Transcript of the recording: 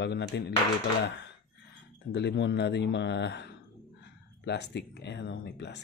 Bago natin ilagay pala, tanggalin muna natin yung mga plastic. Ayan o, may plastic.